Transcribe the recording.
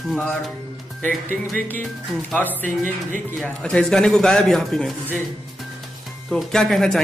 और एक्टिंग भी की और सिंगिंग भी किया। अच्छा, इस गाने को गाया भी आप ही ने? जी। तो क्या कहना चाहेंगे?